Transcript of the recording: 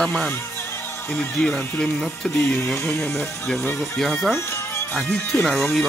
Man in the jail and tell him not today, you understand? And he turned around, he